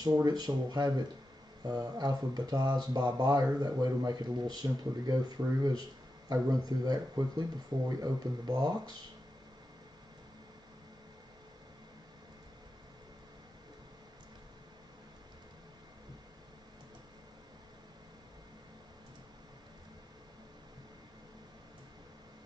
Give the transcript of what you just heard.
Sort it so we'll have it alphabetized by buyer. That way it'll make it a little simpler to go through as I run through that quickly before we open the box.